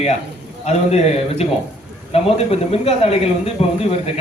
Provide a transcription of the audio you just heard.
இல்லையா? அது வந்து வச்சுக்குவோம். நம்ம வந்து இப்போ இந்த மின்காந்த அலைகள் வந்து இப்போ வந்து இவர்கிட்ட.